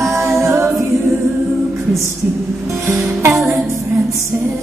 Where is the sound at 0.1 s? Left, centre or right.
Right.